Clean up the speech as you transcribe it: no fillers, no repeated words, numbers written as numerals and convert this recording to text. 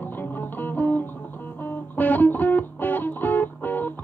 (no speech)